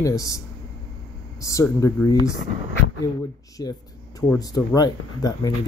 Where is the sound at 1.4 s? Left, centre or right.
Centre.